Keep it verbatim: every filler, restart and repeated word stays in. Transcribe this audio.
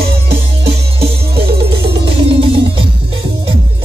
(no speech)